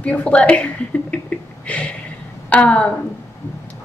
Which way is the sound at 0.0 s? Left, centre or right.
Centre.